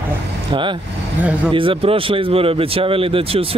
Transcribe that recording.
A? Ne znam. I za prošle izbore obećavali da će u